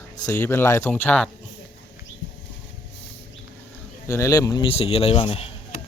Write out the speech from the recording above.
สีเป็นลายธงชาติ อยู่ในเล่มมันมีสีอะไรบ้างเนี่ย